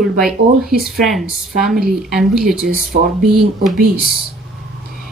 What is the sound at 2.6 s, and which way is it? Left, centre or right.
A woman's voice, right.